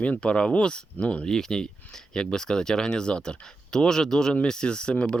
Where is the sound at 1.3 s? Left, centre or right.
Centre.